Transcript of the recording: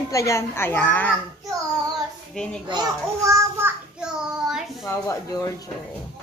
Timpla dyan. Ayan. Vinegar. Wawa George. Wawa George, oo.